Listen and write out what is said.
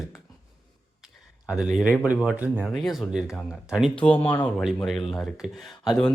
அதில் இறை வழிபாட்டில் நிறைய சொல்லியிருக்காங்க. தனித்துவமான ஒரு வழிமுறைகள்லாம் இருக்குது. அது வந்து.